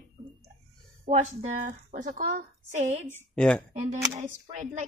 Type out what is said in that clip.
Wash the, what's it called? Sage. Yeah. And then I spread like.